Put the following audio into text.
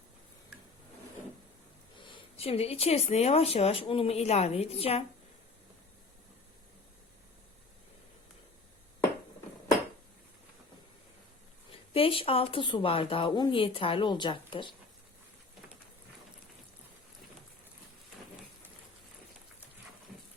Şimdi içerisine yavaş yavaş unumu ilave edeceğim. 5-6 su bardağı un yeterli olacaktır.